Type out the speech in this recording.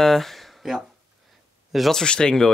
Ja. Dus wat voor string wil